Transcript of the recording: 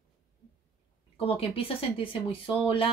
Como que empieza a sentirse muy sola.